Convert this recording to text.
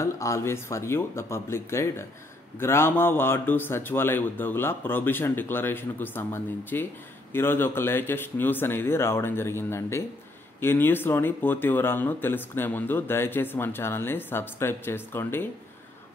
Always for you, the public guide. గ్రామ ward సచివాలయ ఉద్యోగుల ప్రొబిషన్ డిక్లరేషన్కు సంబంధించి ఈరోజు ఒక లేటెస్ట్ న్యూస్ అనేది రావడం జరిగిందండి. ఈ న్యూస్లోని పూర్తి వివరాలను తెలుసుకునే ముందు దయచేసి మన ఛానల్ని సబ్స్క్రైబ్ చేసుకోండి.